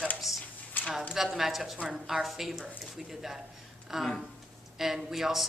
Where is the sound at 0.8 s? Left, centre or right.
Left.